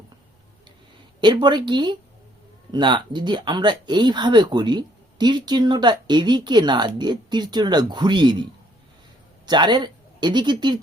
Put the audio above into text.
এরপরে কি না, যদি আমরা এইভাবে করি, তীর চিহ্নটা এদিকে না দিয়ে তীর চিহ্নটা ঘুরিয়ে দিই, চারের এদিকে তীর।